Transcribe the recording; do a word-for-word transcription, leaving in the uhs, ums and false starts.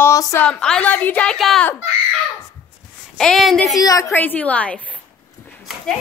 Awesome. I love you, Jacob. And this is our crazy life.